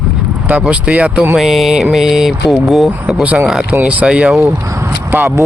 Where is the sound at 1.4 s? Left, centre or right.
Centre.